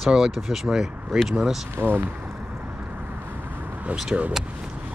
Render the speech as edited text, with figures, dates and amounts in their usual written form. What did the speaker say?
That's how I like to fish my Rage Menace. That was terrible.